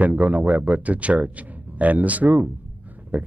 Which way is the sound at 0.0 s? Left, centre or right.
Right.